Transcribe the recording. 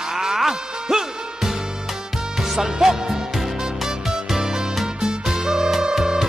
Salpok!